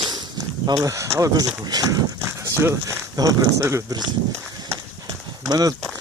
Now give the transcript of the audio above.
Але дуже хочу. Все добре, салют, друзі. У мене.